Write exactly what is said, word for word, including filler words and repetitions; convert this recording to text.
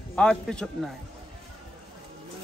Archbishop Knight.